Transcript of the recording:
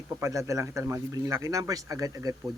Po padadala kita ng mga libreng lucky numbers agad-agad po.